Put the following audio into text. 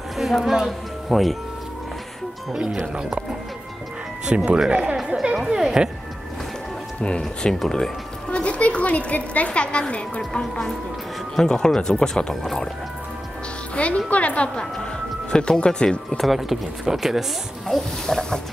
まあいい。いいやん、なんかシンプルで。え？うん、シンプルで。もう絶対ここに絶対したらあかんねん。これパンパンって。なんか春のやつおかしかったんかな、あれ。何これパパ。それとんかつ叩くときに使う。 OK です。はい、そしたらこっち。